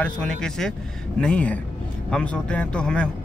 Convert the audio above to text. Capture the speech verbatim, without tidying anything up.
सोने के से नहीं है। हम सोते हैं तो हमें।